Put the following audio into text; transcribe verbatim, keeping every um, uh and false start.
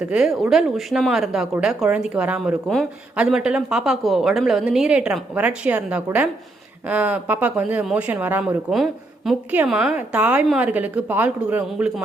உடல் உஷ்ணமாக இருந்தால் கூட குழந்தைக்கு வராமல் இருக்கும். அது மட்டும் இல்லாமல் பாப்பாவுக்கு உடம்புல வந்து நீரேற்றம் வறட்சியாக இருந்தால் கூட பாப்பாவுக்கு வந்து மோஷன் வராமல் இருக்கும். முக்கியமாக தாய்மார்களுக்கு பால் கொடுக்குற உங்களுக்கு.